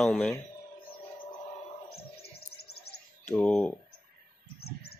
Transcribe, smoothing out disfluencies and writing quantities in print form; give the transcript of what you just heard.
हूँ मैं। तो।